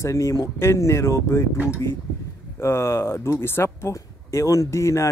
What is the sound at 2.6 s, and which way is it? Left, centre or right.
A man's voice, left.